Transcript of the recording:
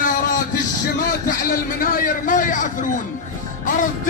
الشمات على المناير ما يعثرون. أرض.